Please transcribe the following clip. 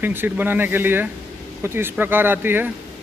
Sheet बनाने के लिए कुछ इस प्रकार आती है।